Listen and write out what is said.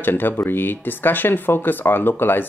Chanthaburi, discussion focused on localization.